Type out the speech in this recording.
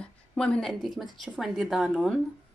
المهم هنا عندي كما تشوفوا عندي دانون.